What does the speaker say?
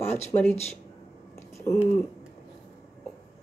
5 मरीज।